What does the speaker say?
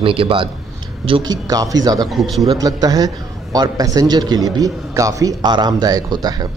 के बाद, जो कि काफ़ी ज़्यादा खूबसूरत लगता है और पैसेंजर के लिए भी काफ़ी आरामदायक होता है।